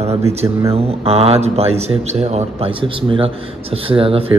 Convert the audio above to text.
अभी जिम में हूँ। आज बाइसेप्स है और बाइसेप्स मेरा सबसे ज़्यादा।